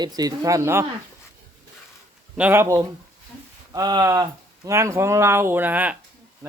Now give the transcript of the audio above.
FC ทุกท่านเนาะ นะครับผม งานของเรานะฮะ